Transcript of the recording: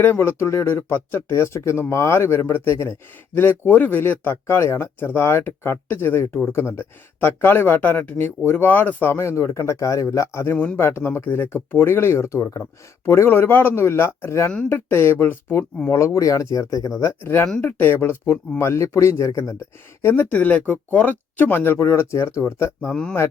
വെളുത്തുള്ളിയുടെ ഒരു പച്ച ടേസ്റ്റൊക്കെ ഒന്ന് മാറി വരുമ്പോഴത്തേക്കിനെ ഇതിലേക്ക് ഒരു വലിയ തക്കാളിയാണ് ചെറുതായിട്ട് കട്ട് ചെയ്ത് ഇട്ട് കൊടുക്കുന്നുണ്ട്. തക്കാളി വാട്ടാനായിട്ട് ഇനി ഒരുപാട് സമയമൊന്നും എടുക്കേണ്ട കാര്യമില്ല. അതിന് മുൻപായിട്ട് നമുക്കിതിലേക്ക് പൊടികൾ ചേർത്ത് കൊടുക്കണം. പൊടികൾ ഒരുപാടൊന്നുമില്ല. 2 ടേബിൾ സ്പൂൺ മുളക് പൊടിയാണ് ചേർത്തേക്കുന്നത്. 2 ടേബിൾ സ്പൂൺ മല്ലിപ്പൊടിയും ചേർക്കുന്നുണ്ട്. എന്നിട്ടിതിലേക്ക് കുറച്ച് മഞ്ഞൾപ്പൊടിയോടെ ചേർത്ത് കൊടുത്ത് നന്നായിട്ട്.